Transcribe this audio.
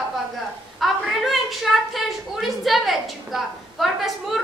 Ապագա։ Ապրելու ենք շատ թեժ, ուրիշ ձև էլ չկա, որպես։